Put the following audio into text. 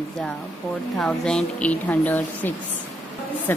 Za 4806.